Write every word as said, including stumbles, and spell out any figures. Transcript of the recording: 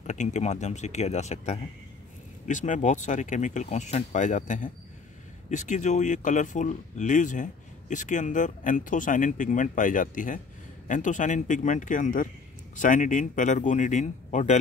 Cutting के माध्यम से किया जा सकता है। इसमें बहुत सारे केमिकल कॉन्स्टेंट पाए जाते हैं। इसकी जो ये कलरफुल लीव्स हैं, इसके अंदर एंथोसाइनिन पिगमेंट पाई जाती है। एंथोसाइनिन पिगमेंट के अंदर साइनिडीन, पेलरगोनिडीन और।